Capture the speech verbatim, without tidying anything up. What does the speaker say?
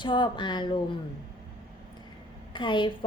ชอบอารมณ์ ใคร